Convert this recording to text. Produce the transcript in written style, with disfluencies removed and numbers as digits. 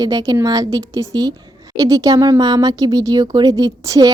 দেখেন মাছ দেখতেছি, এদিকে আমার মা আমাকে ভিডিও করে দিচ্ছে।